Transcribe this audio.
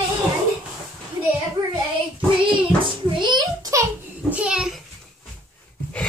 Whatever a green screen can.